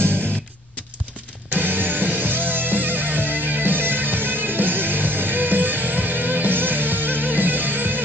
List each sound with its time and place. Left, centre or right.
0.0 s music: right
1.5 s music: right